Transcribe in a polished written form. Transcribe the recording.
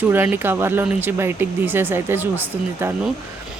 చూడండి, కవర్లో నుంచి బయటికి తీసేసి అయితే చూస్తుంది తను.